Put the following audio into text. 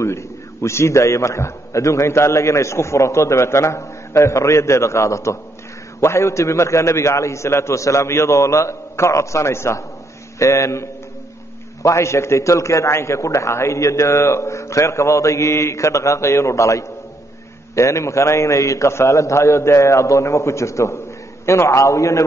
Yidhi wuu sii daayey. Markaa adduunka intaa leg inay isku furato, dabeetana ay xorriyaddeeda qaadato. Waxay u timi markaa nebiga calayhi salaatu wasalaam iyadoo la ka codsanaysa. Waxay sheegtay tolkeed caynkay ku dhex ahayd iyo dee reerkaba odaygii ka dhaqaaqaya inuu dhalay, nimankana inay qafaalan tahay oo dee addoonnimo ku jirto, inuu caawiyo.